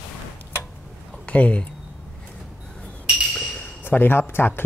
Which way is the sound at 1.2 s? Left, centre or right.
Centre.